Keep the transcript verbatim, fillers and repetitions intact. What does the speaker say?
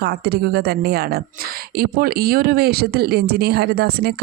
കാത്തിരിക്കുക തന്നെയാണ്. ഇപ്പോൾ ഈ ഒരു വേഷത്തിൽ രഞ്ജിനി ഹരിദാസിനെ.